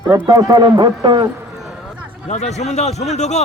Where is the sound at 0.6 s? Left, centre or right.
Right.